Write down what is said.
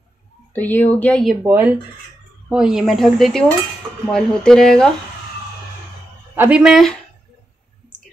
तो ये हो गया, ये बॉयल और ये मैं ढक देती हूँ, बॉयल होते रहेगा। अभी मैं।